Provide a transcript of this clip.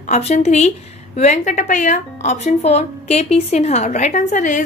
Option 3 Venkatappayya. Option 4 KP Sinha. Right answer is